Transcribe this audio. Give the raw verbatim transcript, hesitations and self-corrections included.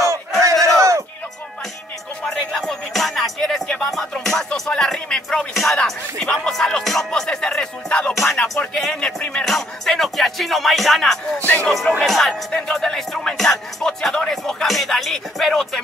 Tranquilo, compa, dime cómo arreglamos mi pana. ¿Quieres que vamos a trompazos o a la rima improvisada? Si vamos a los trompos es el resultado, pana, porque en el primer round te noquea Chino Maidana. Tengo flow letal dentro de la instrumental. Boxeadores Mohamed Ali, pero te